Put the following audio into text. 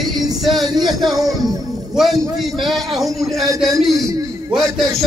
إنسانيتهم وانتماءهم الآدمي.